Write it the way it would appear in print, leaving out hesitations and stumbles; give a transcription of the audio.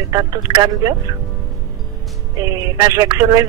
Tantos cambios, las reacciones.